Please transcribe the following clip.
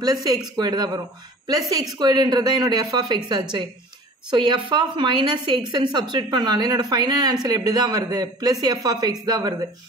Plus X squared தான் வரும். Plus X ஸ்கொயர்டுன்றது தான் என்னோட F of X ஆச்சு. So F of minus எக்ஸ்ன்னு சப்ஸ்டியூட் பண்ணாலும் என்னோட ஃபைனல் ஆன்சர் எப்படி தான் வருது? Plus F of X தான் வருது.